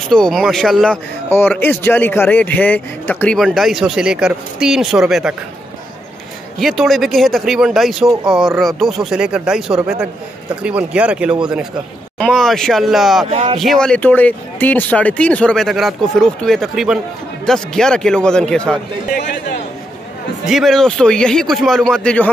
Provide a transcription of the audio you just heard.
तो माशाल्लाह, और इस जाली का रेट है तकरीबन 250 से लेकर 300 रुपये तक। ये तोड़े बिके हैं तकरीबन 250 और 200 से लेकर 250 रुपये तक, तकरीबन 11 किलो वज़न इसका। माशाल्लाह ये वाले तोड़े 300-350 रुपये तक रात को फ़रोख्त हुए, तकरीबन 10-11 किलो वज़न के साथ। जी मेरे दोस्तों, यही कुछ मालूमात थे जो हम।